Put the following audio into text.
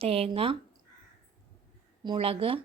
തേങ്ങ, മുളക്.